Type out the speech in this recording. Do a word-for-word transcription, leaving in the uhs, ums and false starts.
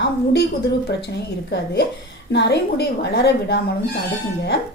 முடி உதிர்வு பிரச்சனையும் இருக்காது. நரைமுடி வளர விடாமலும் தடுக்குங்க.